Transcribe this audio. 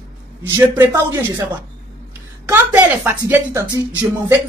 Je prépare ou bien je fais quoi? Quand elle est fatiguée, dit tanti, je m'en vais.